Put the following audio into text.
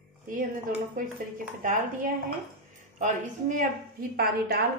ये हमने दोनों को इस तरीके से डाल दिया है और इसमें अब भी पानी डाल।